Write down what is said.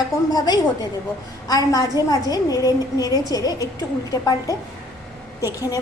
এরকমভাবেই হতে দেবো। আর মাঝে মাঝে নেড়ে নেড়ে চেড়ে একটু উল্টে পাল্টে দেখে নেব।